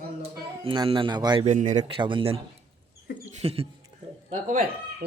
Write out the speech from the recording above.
નાના નાના ભાઈ બહેનને રક્ષાબંધન.